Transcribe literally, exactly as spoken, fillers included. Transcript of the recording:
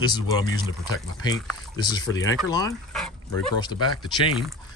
This is what I'm using to protect my paint. This is for the anchor line, right across the back, the chain.